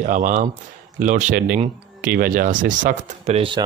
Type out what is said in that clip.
आवाम load shedding की वजह से सख्त परेशान।